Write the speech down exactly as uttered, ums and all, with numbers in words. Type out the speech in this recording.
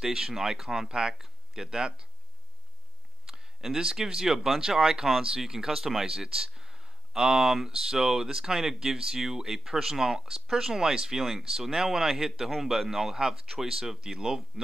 Station icon pack. Get that? And this gives you a bunch of icons so you can customize it. Um, so this kind of gives you a personal, personalized feeling. So now when I hit the home button, I'll have choice of the low,